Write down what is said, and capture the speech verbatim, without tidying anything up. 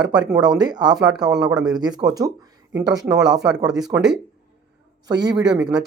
Car parking కూడా ఉంది. ఆ ఫ్లాట్ కావాలన్నా కూడా మీరు తీసుకోవచ్చు. ఇంట్రెస్ట్ ఉన్న వాళ్ళు ఆ ఫ్లాట్ కూడా తీసుకోండి. సో ఈ వీడియో మీకు నచ్చి.